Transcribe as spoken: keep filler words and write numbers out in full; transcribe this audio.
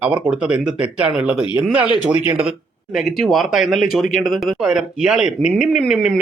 അവർ കൊടുത്തത് എന്ത് തെറ്റാണുള്ളത് എന്നല്ലേ ചോദിക്കേണ്ടത്? നെഗറ്റീവ് വാർത്ത എന്നല്ലേ ചോദിക്കേണ്ടത്? പകരം ഇയാളെ നിം നിം നിം നിം നിം.